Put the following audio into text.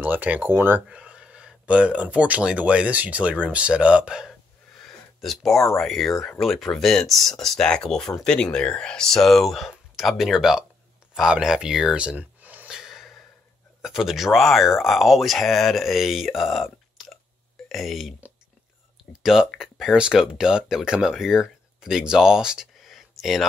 The left-hand corner. But unfortunately, the way this utility room is set up, this bar right here really prevents a stackable from fitting there. So I've been here about 5.5 years, and for the dryer, I always had a duct, periscope duct that would come up here for the exhaust, and I